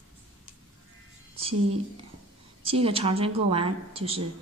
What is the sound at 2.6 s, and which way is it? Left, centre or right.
Speech, centre.